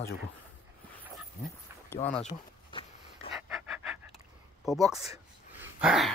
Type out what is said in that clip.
가지고 응? 껴안아줘. 버벅스.